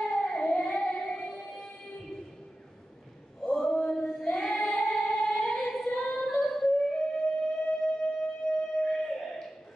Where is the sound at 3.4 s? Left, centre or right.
Centre.